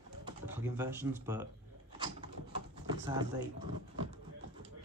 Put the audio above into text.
The plug-in versions, but sadly,